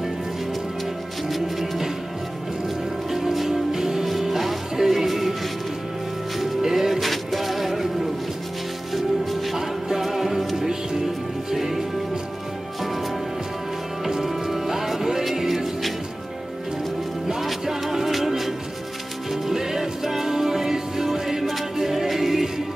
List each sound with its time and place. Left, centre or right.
1.3 s music: centre
3.1 s music: centre
4.0 s music: centre
6.4 s music: centre
14.0 s music: centre
17.4 s music: centre